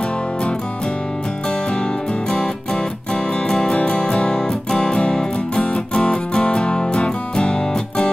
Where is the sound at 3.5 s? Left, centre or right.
Left.